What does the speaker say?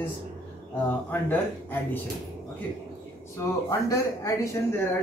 Is under addition. Okay, so under addition there are